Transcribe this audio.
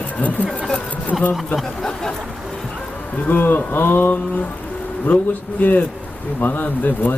네? 죄송합니다. 그리고 물어보고 싶은 게 되게 많았는데 뭐.